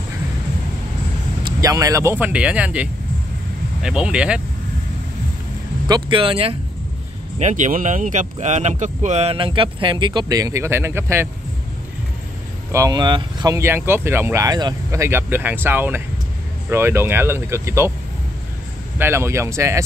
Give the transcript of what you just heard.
Dòng này là 4 phanh đĩa nha anh chị. Này 4 đĩa hết. Cốp cơ nhé. Nếu anh chị muốn nâng cấp thêm cái cốp điện thì có thể nâng cấp thêm. Còn không gian cốp thì rộng rãi thôi, có thể gập được hàng sau này. Rồi độ ngã lưng thì cực kỳ tốt. Đây là một dòng xe.